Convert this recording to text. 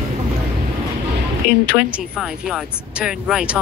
In 25 yards, turn right.